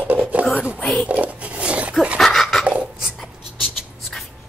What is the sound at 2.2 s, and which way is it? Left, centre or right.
Dog, centre.